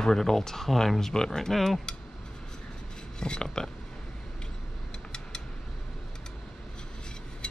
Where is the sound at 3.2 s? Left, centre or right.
Left.